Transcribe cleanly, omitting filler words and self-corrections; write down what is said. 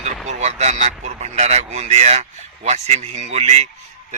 Chandrapur, Wardha, Nagpur, Bhandara, Gondia, Washim, Hingoli. तर.